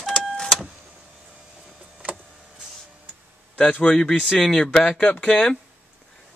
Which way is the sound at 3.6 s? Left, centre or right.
Centre.